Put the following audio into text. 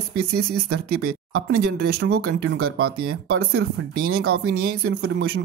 Species इस धरती पे अपने जनरेशन को कंटिन्यू कर पाती है। पर सिर्फ डीएनए काफी नहीं है इस इंफॉर्मेशन।